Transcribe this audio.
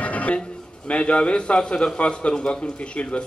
मैं जावेद साहब से दरख्वास्त करूंगा कि उनकी शील्ड।